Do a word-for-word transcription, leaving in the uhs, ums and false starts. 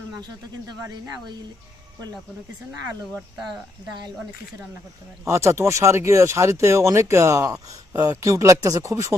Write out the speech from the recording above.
মাংস তো কিনতে পারি না, ওই করলা কোনো কিছু না, আলু ভর্তা, ডাল অনেক কিছু রান্না করতে পারি। আচ্ছা, তোমার শাড়ি শাড়িতে অনেক কিউট লাগতেছে, খুবই সুন্দর।